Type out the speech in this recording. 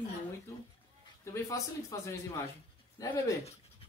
Muito. Também facilita fazer umas imagens. Né, bebê?